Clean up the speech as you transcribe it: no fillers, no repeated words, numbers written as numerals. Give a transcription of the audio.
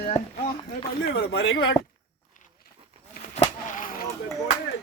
Ja, jeg bare løper det bare ikke væk.